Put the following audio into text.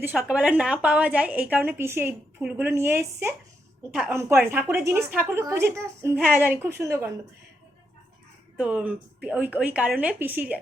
সকালবেলা না পাওয়া যায়, এই কারণে পিসি এই ফুলগুলো নিয়ে এসছে। করেন ঠাকুরের জিনিস, ঠাকুরকে পুজো। হ্যাঁ জানি, খুব সুন্দর গন্ধ। তো ওই কারণে পিসির।